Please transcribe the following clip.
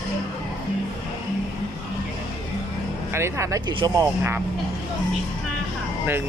อันนี้ทานได้กี่ชั่วโมงครับ 1 ชั่วโมง 45ค่ะ 1